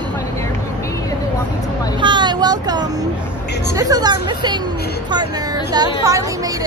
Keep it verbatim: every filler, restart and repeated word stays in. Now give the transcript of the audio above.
Hi, welcome. This is our missing partner that finally made it.